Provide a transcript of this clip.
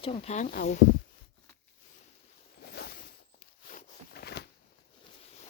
ช่องทางเอา